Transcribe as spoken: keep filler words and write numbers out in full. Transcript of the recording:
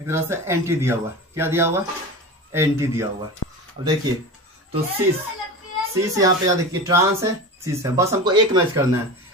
एक तरह से एंटी दिया हुआ है। क्या दिया हुआ है? एंटी दिया हुआ है। अब देखिए तो सिस सिस यहाँ पे देखिए ट्रांस है, सिस है, बस हमको एक मैच करना है।